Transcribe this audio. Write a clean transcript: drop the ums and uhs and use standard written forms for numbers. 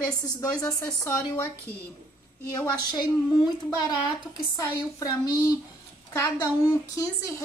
Esses dois acessórios aqui. E eu achei muito barato, que saiu pra mim cada um R$ 15.